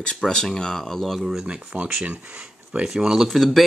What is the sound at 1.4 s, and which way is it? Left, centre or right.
Speech, right.